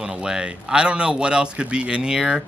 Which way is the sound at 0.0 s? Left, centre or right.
Centre.